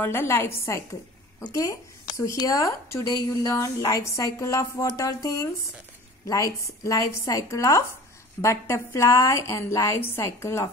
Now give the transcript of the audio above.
Called a life cycle. Okay. So here today you learn life cycle of what all things? Life cycle of butterfly and life cycle of